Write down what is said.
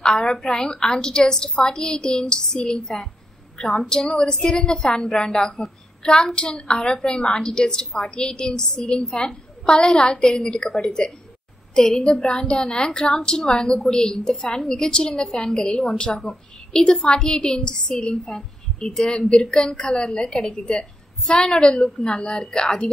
Aura Prime anti-dust 48 inch ceiling fan. Crompton ஒரு சிறந்த fan brand ஆகும். Crompton Aura Prime anti-dust 48 inch ceiling fan பலரால் தேர்ந்தெடுக்கப்படுது. தெரிந்த பிராண்டான Crompton வழங்கக்கூடிய இந்த ஃபேன் மிகச்சிறந்த ஃபேன்களில் ஒன்றாகும். இது 48 inch ceiling fan. இது பிர்கன் கலர்ல கிடைக்குது. ஃபேனோட லுக் நல்லா இருக்கு.